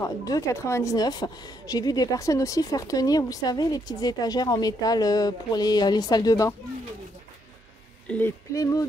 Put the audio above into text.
2,99 €. J'ai vu des personnes aussi faire tenir, vous savez, les petites étagères en métal pour les salles de bain. Les Playmobil.